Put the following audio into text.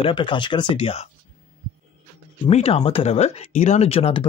ප්‍රකාශ කර සිටියා. මීට අමතරව ඉරාන ජනාධිපති.